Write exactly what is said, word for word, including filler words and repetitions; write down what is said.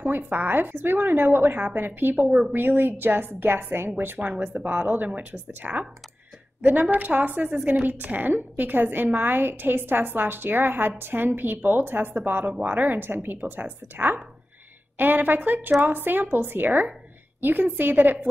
point five because we want to know what would happen if people were really just guessing which one was the bottled and which was the tap. The number of tosses is gonna be ten because in my taste test last year I had ten people test the bottled water and ten people test the tap. And if I click draw samples here, you can see that it